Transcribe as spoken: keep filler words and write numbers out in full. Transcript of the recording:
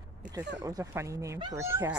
Which I thought was a funny name for a cat.